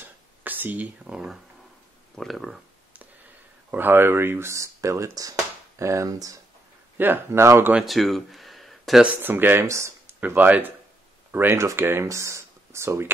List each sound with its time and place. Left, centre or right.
0.0 s a sound: right
2.1 s speech: centre
3.7 s speech: right
7.0 s speech: right
7.8 s speech: centre
9.0 s speech: right
9.7 s speech: right